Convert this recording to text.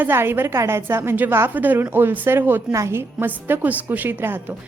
जाळीवर काढायचा, म्हणजे वाफ धरून ओलसर होत नाही, मस्त खुसखुशीत राहतो.